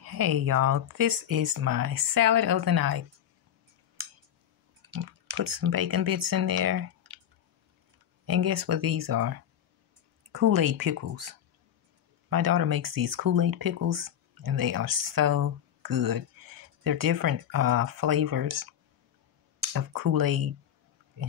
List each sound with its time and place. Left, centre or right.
0.0 s speech: right
5.3 s speech: right
8.3 s speech: right
19.7 s speech: right